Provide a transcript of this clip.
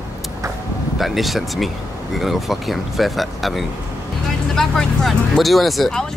That Nish sent to me. We're gonna go fucking Fairfax Avenue. Going in the back or in the front? Where do you want to sit? I want to